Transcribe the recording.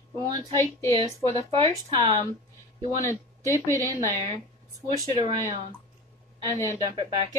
You want to take this for the first time, you want to dip it in there, swish it around, and then dump it back